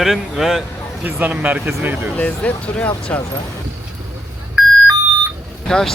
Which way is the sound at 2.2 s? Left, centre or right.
Left.